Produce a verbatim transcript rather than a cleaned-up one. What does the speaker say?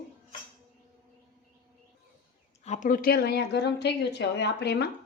આપણું તેલ અહીંયા ગરમ થઈ ગયું છે. હવે આપણે એમાં